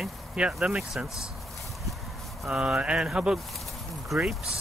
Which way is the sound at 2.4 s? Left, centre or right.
Centre.